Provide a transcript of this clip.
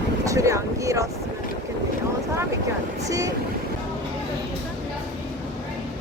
줄이 안 길었으면 좋겠네요. 사람이 이렇게 많지?